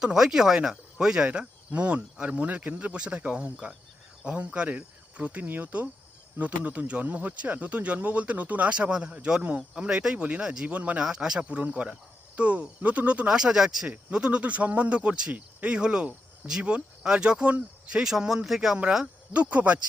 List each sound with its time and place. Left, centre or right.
0.0 s speech: centre
1.3 s speech: right
5.4 s speech: right
8.7 s speech: centre
10.2 s speech: right
10.4 s speech: centre
10.7 s speech: right
11.0 s speech: centre
11.4 s speech: right
13.2 s speech: centre
13.8 s speech: right
17.9 s speech: centre
19.3 s speech: right